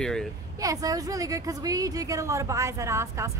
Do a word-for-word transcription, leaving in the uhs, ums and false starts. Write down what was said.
Period. Yeah, so it was really good because we do get a lot of buyers that ask us,